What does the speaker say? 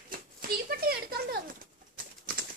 തീപ്പെട്ടി എടുത്തോണ്ട് വന്നു.